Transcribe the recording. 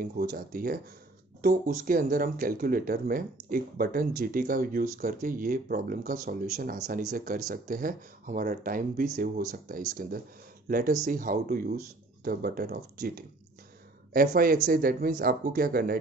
हो जाती है। तो उसके अंदर हम कैलकुलेटर में एक बटन GT का यूज़ करके ये प्रॉब्लम का सॉल्यूशन आसानी से कर सकते हैं। हमारा टाइम भी सेव हो सकता है इसके अंदर। Let us see how to use the button of GT। FIXI, that means आपको क्या करना है,